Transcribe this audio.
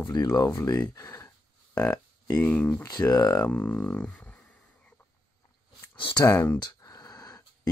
Lovely, lovely ink stand.